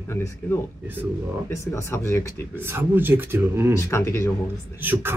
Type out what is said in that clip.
なんですけど、 S が S が subjective。 Subjective。うん。主観的情報ですね。主観。